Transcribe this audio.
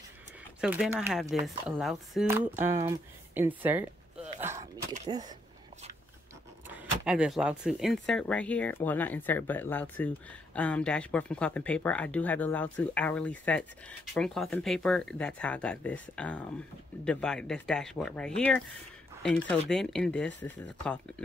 So then I have this Laozu insert. Let me get this. I have this Laozu insert right here. Well, not insert, but Laozu dashboard from Cloth and Paper. I do have the Laozu hourly sets from Cloth and Paper. That's how I got this this dashboard right here. And so then in this is a cloth.